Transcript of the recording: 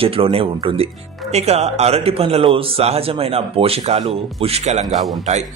లోనే ఉంటుంది. ఇక అరటి పండ్లలో సహజమైన పోషకాలు పుష్కలంగా ఉంటాయి.